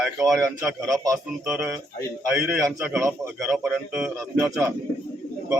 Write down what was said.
गायकवाड यांच्या घरापासून तर अहिरे यांच्या घरापर्यंत रस्त्याच्या.